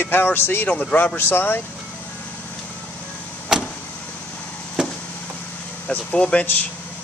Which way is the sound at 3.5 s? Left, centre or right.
Centre.